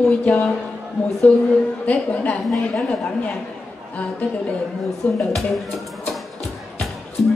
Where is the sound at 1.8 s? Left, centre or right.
Left.